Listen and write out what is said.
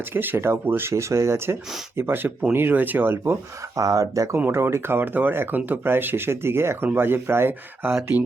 আজকে, সেটাও পুরো শেষ হয়ে গেছে। এপাশে পনির রয়েছে অল্প। আর দেখো মোটামুটি খাবার দাবার এখন তো প্রায় শেষের দিকে, এখন বাজে প্রায় 3।